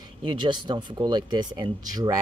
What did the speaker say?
You just don't go like this and drag.